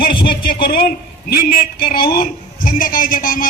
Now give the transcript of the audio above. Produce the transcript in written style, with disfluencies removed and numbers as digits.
घर स्वच्छ करून नीटनेटकं राहून संध्याकाळच्या टायमाला.